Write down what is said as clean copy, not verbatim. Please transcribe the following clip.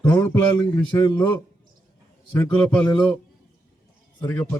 Town planning విషయంలో శంకులపల్లిలో సరిగా.